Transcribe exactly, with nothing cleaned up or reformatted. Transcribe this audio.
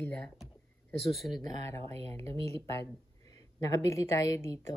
Sa susunod na araw, ayan, lumilipad. Nakabili tayo dito.